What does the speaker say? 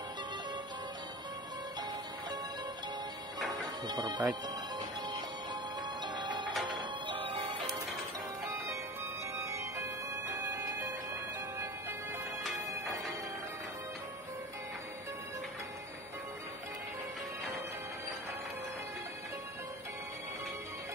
Superbike.